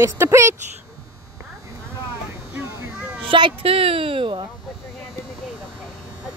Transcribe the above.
It's the pitch. Strike two. Put your hand in the gate, okay?